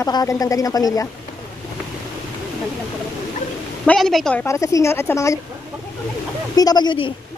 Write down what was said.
Napakagandang dali ng pamilya. May elevator para sa senior at sa mga PWD.